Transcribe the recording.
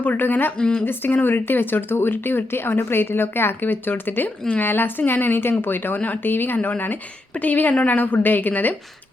പുട്ടും ഇങ്ങനെ ജസ്റ്റ് ഇങ്ങനെ ഉരുട്ടി വെച്ച് കൊടുത്തു. ഉരുട്ടി ഉരുട്ടി അവന്റെ പ്ലേറ്റിലൊക്കെ ആക്കി വെച്ച് കൊടുത്തിട്ട് ലാസ്റ്റ് ഞാൻ എണീറ്റ് അങ്ങ് പോയിട്ടോ. അവൻ TV കണ്ടുകൊണ്ടാണ്, ഇപ്പോൾ TV കണ്ടുകൊണ്ടാണ് ഫുഡ് കഴിക്കുന്നത്.